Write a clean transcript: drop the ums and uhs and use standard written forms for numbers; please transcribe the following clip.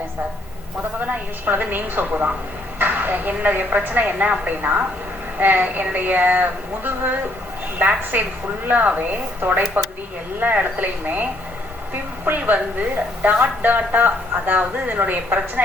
Sir, முத நான் use பண்ணது நீம் சோப்பு தான். என்னுடைய பிரச்சனை என்ன அப்படின்னா, என்னுடைய முதுகு பேக் சைடு ஃபுல்லாகவே தொடைப்பகுதி எல்லா இடத்துலையுமே பிம்பிள் வந்து டாட் டாட்டாக, அதாவது இதனுடைய பிரச்சனை.